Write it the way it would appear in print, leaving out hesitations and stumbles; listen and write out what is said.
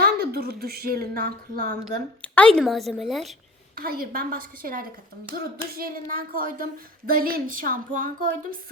Ben de Duru duş jelinden kullandım. Aynı malzemeler. Hayır, ben başka şeyler de kattım. Duru duş jelinden koydum. Dalin şampuan koydum.